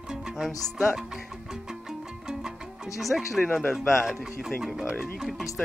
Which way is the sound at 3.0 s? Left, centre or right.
Centre.